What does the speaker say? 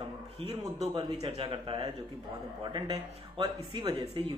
गंभीर मुद्दों पर भी चर्चा करता है जो कि बहुत इंपॉर्टेंट है। और इसी वजह से।